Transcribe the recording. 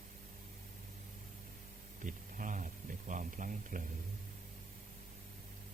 ผิดพลาดในความพลั้งเผลอ